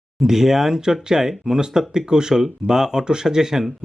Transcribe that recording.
ধ্যান চর্চায় মনস্তাত্ত্বিক কৌশল বা অটোসাজেশন।